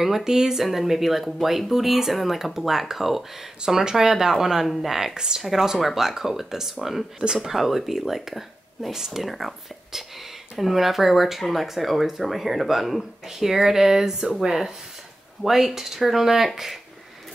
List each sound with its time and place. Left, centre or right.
0.0 s speech: centre
5.1 s speech: centre